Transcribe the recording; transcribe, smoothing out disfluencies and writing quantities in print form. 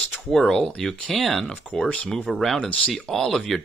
Twirl. You can, of course, move around and see all of your